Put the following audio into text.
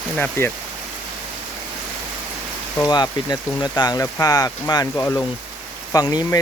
ไม่น่าเปียก เพราะว่าปิดหน้าตุงหน้าต่างแล้วผ้าม่านก็เอาลง ฝั่งนี้ไม่